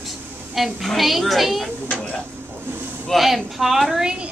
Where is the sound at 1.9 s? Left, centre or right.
Left.